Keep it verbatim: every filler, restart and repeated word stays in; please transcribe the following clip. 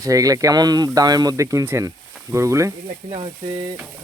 আচ্ছা, এগুলা কেমন দামের মধ্যে কিনছেন গরুগুলো? এগুলা কিনা হয়েছে।